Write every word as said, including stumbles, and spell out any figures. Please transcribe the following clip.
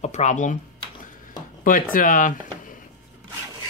a problem. But uh,